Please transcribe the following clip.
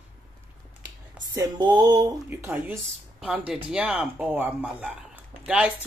Semo, you can use pounded yam or amala. Guys,